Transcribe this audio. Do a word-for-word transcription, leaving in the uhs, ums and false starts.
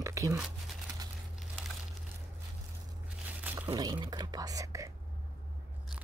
Kolejny grubasek.